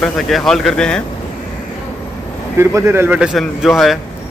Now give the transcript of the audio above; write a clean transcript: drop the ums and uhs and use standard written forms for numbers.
सके हॉल्ट करते हैं। तिरुपति रेलवे स्टेशन जो है।